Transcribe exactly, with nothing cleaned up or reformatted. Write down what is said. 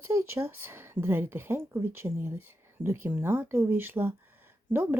В цей час двері тихенько відчинились. До кімнати увійшла добра.